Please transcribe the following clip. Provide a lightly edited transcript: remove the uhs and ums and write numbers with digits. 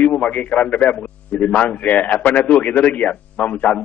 මගේ කරන්න බෑ. මොකද ඉතින් මං ඇප නැතුව ගෙදර ගියත් මම ඡන්ද.